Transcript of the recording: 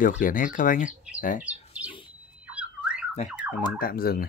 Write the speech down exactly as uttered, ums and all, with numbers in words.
Điều khiển hết các bác nhé. Đấy. Đây, em ấn tạm dừng này.